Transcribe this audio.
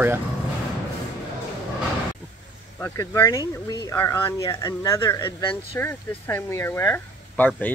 Well, good morning. We are on yet another adventure. This time we are where? Barbados.